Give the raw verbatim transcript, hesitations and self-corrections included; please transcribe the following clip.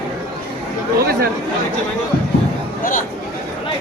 Okay sir.